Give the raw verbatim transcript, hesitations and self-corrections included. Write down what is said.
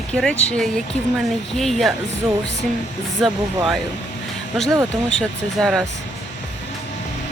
Такі речі, які в мене є, я зовсім забуваю. Можливо, тому що це зараз.